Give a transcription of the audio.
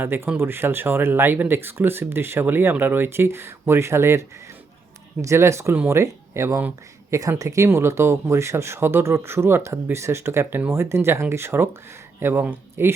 দেখুন বরিশাল শহরের live and exclusive দৃশ্যাবলী। আমরা রয়েছি বরিশালের জেলা স্কুল মোড়ে এবং এখান থেকেই মূলত বরিশাল সদর রোড শুরু, অর্থাৎ বীরশ্রেষ্ঠ ক্যাপ্টেন মহিউদ্দিন জাহাঙ্গীর সড়ক। এবং এই